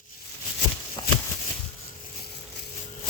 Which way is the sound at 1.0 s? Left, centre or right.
Centre.